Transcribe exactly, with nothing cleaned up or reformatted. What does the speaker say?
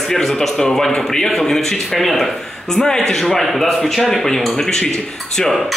Вверх за то, что Ванька приехал, и напишите в комментах. Знаете же Ваньку, да, скучали по нему? Напишите. Все.